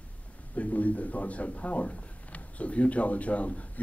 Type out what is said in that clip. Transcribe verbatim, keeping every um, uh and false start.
They believe that thoughts have power. So if you tell a child,